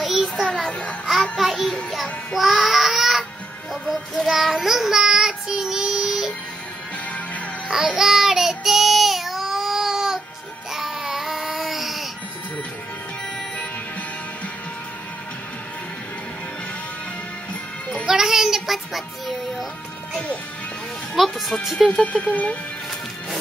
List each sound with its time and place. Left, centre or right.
0.0 s music: centre
0.5 s a child's voice: centre
1.3 s a child's voice: centre
2.3 s child singing: centre
3.0 s music: centre
3.8 s child singing: centre
7.7 s child singing: centre
8.0 s child singing: centre
18.0 s music: centre
21.1 s a child's voice: centre
21.7 s a child's voice: centre
22.0 s speech: left